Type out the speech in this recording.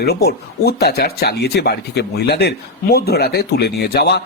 ওপর অত্যাচার চালিয়েছে। বাড়ি থেকে মহিলাদের মধ্যরাতে তুলে নিয়ে যাওয়া।